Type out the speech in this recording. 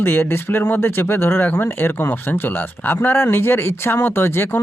দিয়ে ডিসপ্লের মধ্যে চেপে ধরে রাখবেন, এরকম অপশন চলে আসবে। আপনারা নিজের ইচ্ছা মতো যে কোনো